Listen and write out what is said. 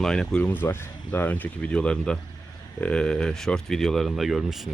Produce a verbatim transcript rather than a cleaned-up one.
Ayna kuyruğumuz var. Daha önceki videolarında, e, short videolarında görmüşsünüz.